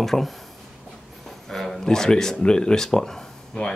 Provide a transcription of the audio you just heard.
From? No This red spot. No.